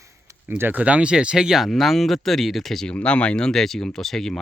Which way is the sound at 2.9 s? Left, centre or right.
Left.